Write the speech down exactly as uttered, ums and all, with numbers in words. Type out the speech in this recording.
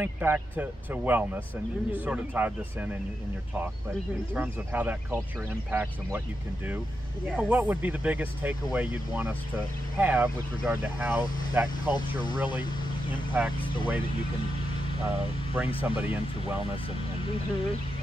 Think back to, to wellness, and mm-hmm. you sort of tied this in in your, in your talk, but mm-hmm. in terms of how that culture impacts and what you can do, yes. you know, what would be the biggest takeaway you'd want us to have with regard to how that culture really impacts the way that you can uh, bring somebody into wellness and, and, mm-hmm. and,